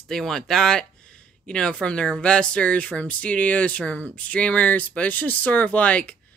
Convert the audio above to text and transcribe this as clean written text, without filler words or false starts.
They want that, you know, from their investors, from studios, from streamers. But it's just sort of like,